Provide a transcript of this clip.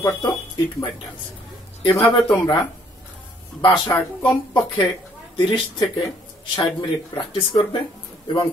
পারতো, It might dance. এভাবে তোমরা বাসায় কমপক্ষে 30 থেকে 60 মিনিট প্র্যাকটিস করবে এবং।